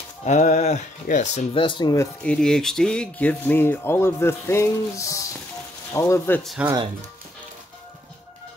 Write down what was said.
Yes, investing with ADHD, give me all of the things, all of the time.